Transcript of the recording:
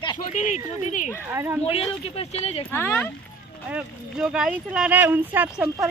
छोटी दी, छोटी दी, और हम मोड़िया लोग के पास चले जाए। हाँ? और जो गाड़ी चला रहा है उनसे आप संपर्क।